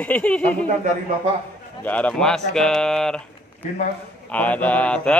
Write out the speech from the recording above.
Sambutan dari Bapak. Nggak ada masker. Ada.